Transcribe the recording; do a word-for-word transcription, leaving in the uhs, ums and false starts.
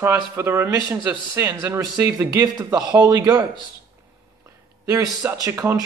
Christ for the remissions of sins and receive the gift of the Holy Ghost. There is such a contrast.